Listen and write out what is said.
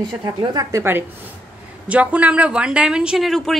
জিনিসটা থাকলেও থাকতে পারে। যখন আমরা ওয়ান ডাইমেনশনের উপর।